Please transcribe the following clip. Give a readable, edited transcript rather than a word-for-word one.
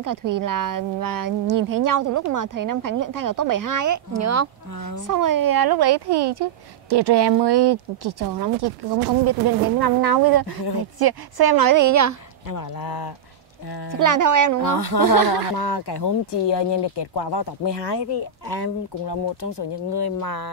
Cả Thùy là nhìn thấy nhau từ lúc mà thấy Nam Khánh luyện thanh ở top 72 ấy, nhớ không? Xong rồi lúc đấy thì chứ chị rồi em ơi, chị chờ lắm, chị không biết luyện đến năm nào bây giờ. Sao em nói gì nhỉ? Em bảo là chị làm theo em đúng không? Mà cái hôm chị nhận được kết quả vào top 12 thì em cũng là một trong số những người mà.